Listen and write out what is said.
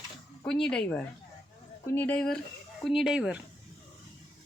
Kunhi diver, Kunhi diver, Kunhi diver.